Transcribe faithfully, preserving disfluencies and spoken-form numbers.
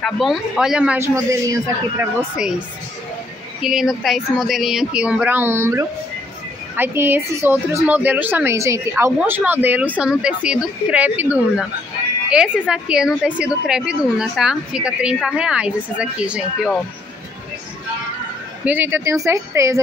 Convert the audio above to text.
Tá bom? Olha mais modelinhos aqui pra vocês. Que lindo que tá esse modelinho aqui, ombro a ombro. Aí tem esses outros modelos também, gente. Alguns modelos são no tecido crepe duna. Esses aqui é no tecido crepe duna, tá? Fica trinta reais esses aqui, gente, ó. Minha gente, eu tenho certeza